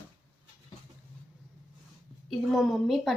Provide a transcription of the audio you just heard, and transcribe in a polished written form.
ఇది మా మమ్మీ.